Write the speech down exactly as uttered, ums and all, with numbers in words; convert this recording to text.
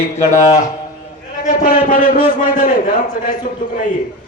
कडा. त्याला काय पडाय पडेल, रोज मैदान आहे, आमचं काय सुख दुःख नाहीये.